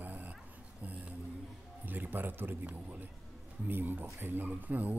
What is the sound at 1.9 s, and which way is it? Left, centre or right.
A woman's voice, right.